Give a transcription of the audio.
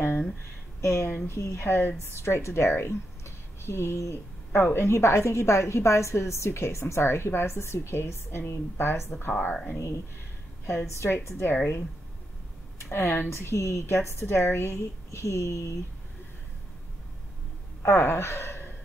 And he heads straight to Derry. I think he buys his suitcase. I'm sorry. He buys the suitcase and he buys the car and he heads straight to Derry. And he gets to Derry. He